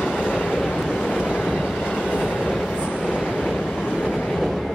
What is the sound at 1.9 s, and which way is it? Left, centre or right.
Train, left.